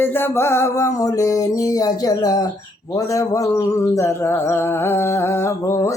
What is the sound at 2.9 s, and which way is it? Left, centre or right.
Speech, left.